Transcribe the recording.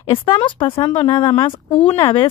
Estamos pasando nada más una vez.